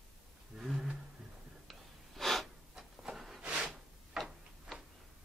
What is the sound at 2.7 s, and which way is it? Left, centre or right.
Printer, centre.